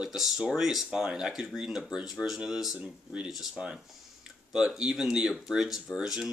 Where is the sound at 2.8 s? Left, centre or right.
Centre.